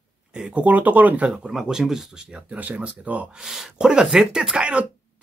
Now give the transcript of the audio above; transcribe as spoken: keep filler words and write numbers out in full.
えー、ここのところに、例えばこれ、まあ、護身武術としてやってらっしゃいますけど、これが絶対使える。